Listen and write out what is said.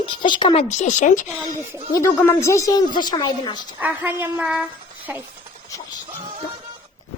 Zośka ma 10. Ja mam 10. Niedługo mam 10, Zosia ma 11. A Hania ma 6. 6. No.